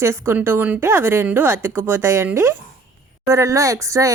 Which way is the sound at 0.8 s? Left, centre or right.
Right.